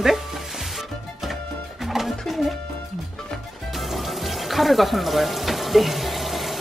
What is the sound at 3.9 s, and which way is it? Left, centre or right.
Music, centre.